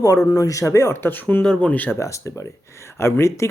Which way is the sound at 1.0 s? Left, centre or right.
Left.